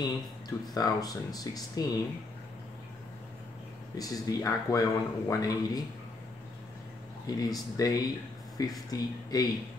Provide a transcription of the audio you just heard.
2016. This is the Aqueon 180. It is day 58.